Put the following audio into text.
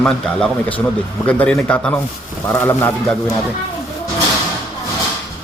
Man, kala ko may kasunod eh. Maganda rin nagtatanong para alam natin gagawin natin.